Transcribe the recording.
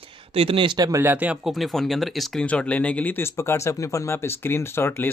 तो इतने स्टेप मिल जाते हैं आपको अपने फ़ोन के अंदर स्क्रीनशॉट लेने के लिए। तो इस प्रकार से अपने फ़ोन में आप स्क्रीनशॉट ले।